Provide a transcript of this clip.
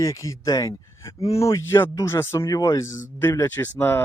Який день. Ну, я дуже сумніваюсь, дивлячись на.